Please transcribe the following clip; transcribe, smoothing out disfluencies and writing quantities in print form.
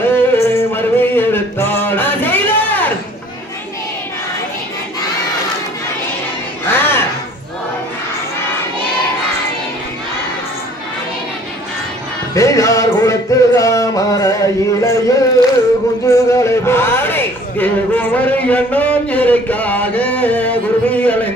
மருவி எடுத்தாள். செய்தார். செய்தார் குலத்தில் தாமர இலையில் குஞ்சுகளை குமரி எண்ணம் இறைக்காக குருவிகளை.